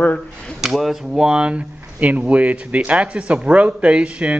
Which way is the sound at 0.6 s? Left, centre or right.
Centre.